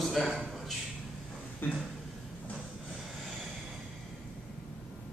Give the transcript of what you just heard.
The bathroom much.